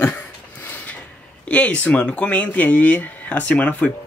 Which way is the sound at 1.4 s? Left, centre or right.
Centre.